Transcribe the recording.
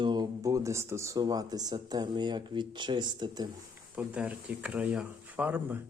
Буде стосуватися теми, як відчистити подерті края фарби.